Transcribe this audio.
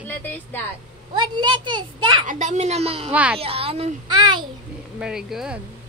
Letter is that? What letter is that? Ang dami namang What? Ano. I. Very good.